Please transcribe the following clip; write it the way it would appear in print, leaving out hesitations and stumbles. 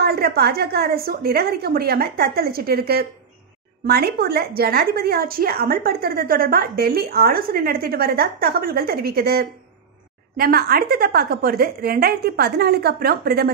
ஆள்ற பாஜக அரசும் நிராகரிக்க முடியாம தத்தளிச்சிட்டு இருக்கு. மணிப்பூர்ல ஜனாதிபதி ஆட்சியை அமல்படுத்துறது தொடர்பா டெல்லி ஆலோசனை நடத்திட்டு வரதா தகவல்கள் தெரிவிக்குது. நம்ம அடுத்ததா பார்க்க போறது 2014க்கு அப்புறம் பிரதமர்